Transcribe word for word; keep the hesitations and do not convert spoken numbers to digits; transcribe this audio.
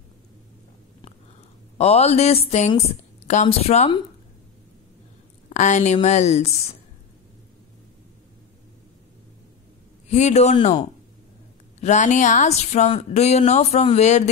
All these things comes from animals. He don't know. Rani asked, from do you know from where